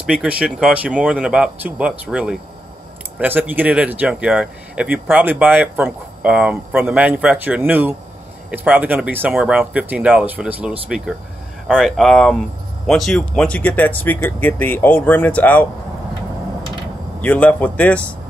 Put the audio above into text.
Speaker shouldn't cost you more than about $2, really. That's if you get it at a junkyard. If you probably buy it from the manufacturer new, it's probably going to be somewhere around $15 for this little speaker. All right. Once you get that speaker, get the old remnants out, you're left with this.